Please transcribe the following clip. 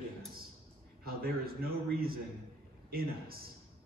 In us, how there is no reason in us.